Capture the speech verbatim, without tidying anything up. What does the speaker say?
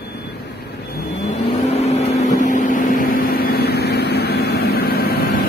(no speech)